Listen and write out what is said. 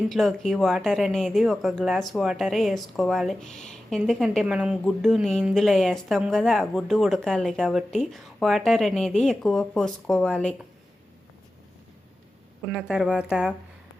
దీంట్లోకి వాటర్ అనేది ఒక గ్లాస్ వాటర్ వేసుకోవాలి. ఎందుకంటే మనం గుడ్డుని ఇందులో వేస్తాం కదా, ఆ గుడ్డు ఉడకాలి కాబట్టి వాటర్ అనేది ఎక్కువ పోసుకోవాలి. ఉన్న తర్వాత.